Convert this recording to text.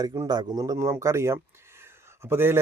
ഉണ്ടാക്കുന്നുണ്ടെന്ന് നമുക്കറിയാം. അപ്പോൾ അതേ.